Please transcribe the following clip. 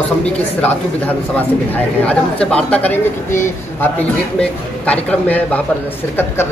कौशाम्बी के सिराथू विधानसभा से विधायक हैं। आज हम उनसे वार्ता करेंगे क्योंकि आप पीलीभीत में एक कार्यक्रम में है, वहाँ पर शिरकत कर।